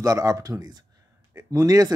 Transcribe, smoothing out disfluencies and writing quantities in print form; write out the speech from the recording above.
A lot of opportunities. Muniz.